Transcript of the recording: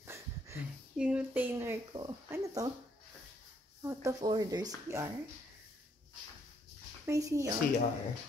Yung retainer ko. Ano to? Out of order, CR? May CR. CR.